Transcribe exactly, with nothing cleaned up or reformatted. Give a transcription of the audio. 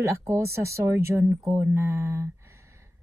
Ako sa surgeon ko na.